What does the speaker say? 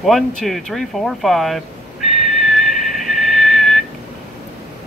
1, 2, 3, 4, 5.